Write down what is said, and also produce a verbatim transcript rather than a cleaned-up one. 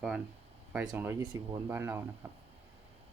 กรณ์ไฟ สองร้อยยี่สิบ โวลต์บ้านเรานะครับ